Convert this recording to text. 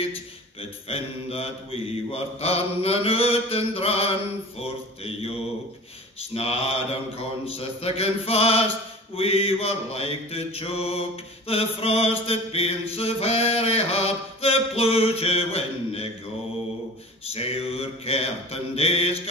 But fin that we were turning oot and drawing forth the yoke, snod and con sae thick and fast, we were like to choke. The frost it being sae very hard, the plough she winna go. Sae oor cart and days.